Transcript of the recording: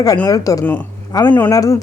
കണ്ണുകൾ തുറന്നു. അവൻ ഉണർന്നു.